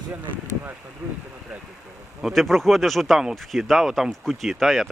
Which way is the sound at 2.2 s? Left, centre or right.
Centre.